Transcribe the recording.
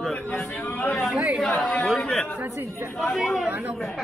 可以。おいしい。